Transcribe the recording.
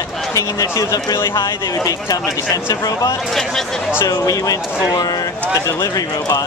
Hanging their tubes up really high, they would become a defensive robot. So we went for the delivery robot.